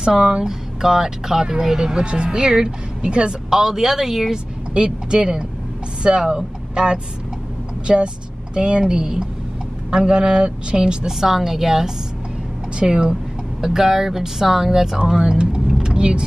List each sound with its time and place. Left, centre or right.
0.0 s speech: right
0.5 s speech: centre
3.4 s speech: centre
4.7 s speech: right
15.8 s vehicle: right